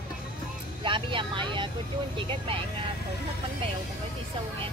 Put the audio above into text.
Rồi bây giờ mời cô chú anh chị các bạn thưởng thức bánh bèo cùng với Tisu nha.